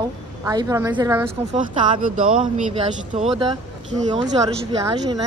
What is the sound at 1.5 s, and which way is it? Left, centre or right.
Speech, right.